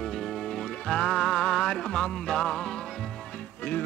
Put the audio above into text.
Hvor er Amanda? Hun